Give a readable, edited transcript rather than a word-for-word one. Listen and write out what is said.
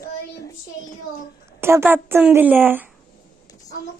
Öyle bir şey yok. Kapattım bile. Ama.